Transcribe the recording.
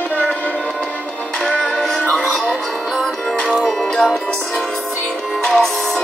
I'm holding on the road, up 10 feet off.